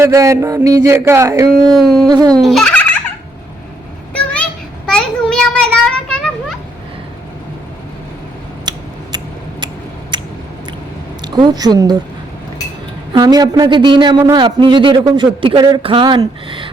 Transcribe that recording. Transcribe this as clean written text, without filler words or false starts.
দেয় না, নিজে খায়। তুমি তাহলে তুমি আমায় দাও না কেন? হুম? খুব সুন্দর। আমি আপনাকে দিন এমন হয়, আপনি যদি এরকম সত্যিকারের খান।